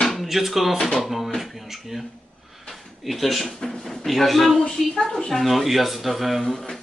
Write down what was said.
Dziecko, no skąd ma mieć pieniążki, nie? I też... I ja Mamusi i tatusia. No i ja zadawałem.